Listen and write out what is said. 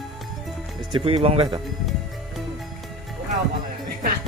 Wis jipuki wong leh to. Ora apa.